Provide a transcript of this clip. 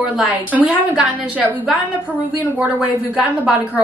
Like, and we haven't gotten this yet. We've gotten the Peruvian Water Wave, we've gotten the body curl.